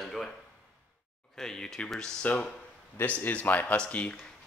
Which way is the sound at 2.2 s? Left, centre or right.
Left.